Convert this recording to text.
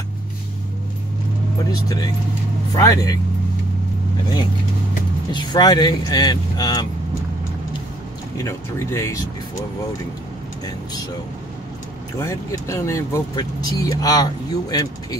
What is today? Friday, I think. It's Friday, and, you know, 3 days before voting. And so, go ahead and get down there and vote for TRUMP.